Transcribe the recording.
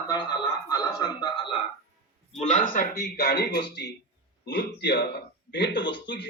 नाताळ आला, आला सांता आला, मुलांसाठी गाणी, गोष्टी, नृत्य, भेटवस्तू घेऊन.